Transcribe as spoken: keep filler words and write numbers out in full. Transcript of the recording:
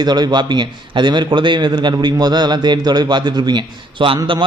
தொலைவி பார்ப்பீங்க. அதே மாதிரி குலதெய்வம் எதுன்னு கண்டுபிடிக்கும் போது தான் அதெல்லாம் தேடி தொலைவி பார்த்துட்டு இருப்பீங்க. ஸோ அந்த மாதிரி.